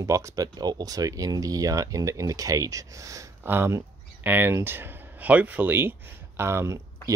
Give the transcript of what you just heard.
Box, but also in the cage, and hopefully,